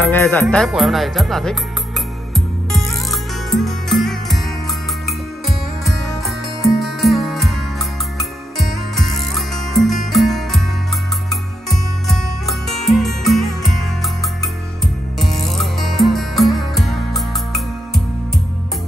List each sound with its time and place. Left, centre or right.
0.1 s speech: centre
2.3 s music: centre